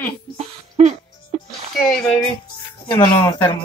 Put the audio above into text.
Ok, baby. Ya no lo vamos a estar.